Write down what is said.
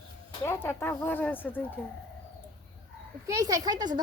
এটা বড় আছে দুইটা। কে খাইতেছে?